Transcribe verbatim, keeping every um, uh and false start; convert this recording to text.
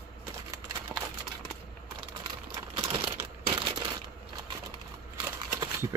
Keep